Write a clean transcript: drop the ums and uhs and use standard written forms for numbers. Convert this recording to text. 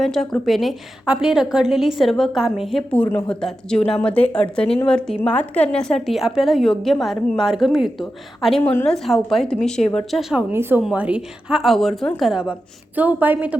कृपेने आपली रखडलेली सर्व कामे हे पूर्ण होतात. जीवनामध्ये अडचणींवरती मात करण्यासाठी आपल्याला योग्य मार्ग मिळतो आणि म्हणूनच हा उपाय तुम्ही शेवटच्या श्रावणी सोमवारी हा आवर्जून करावा. जो उपाय मी.